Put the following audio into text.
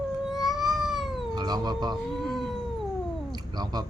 เอาร้องเพราะๆ ร้องเพราะๆ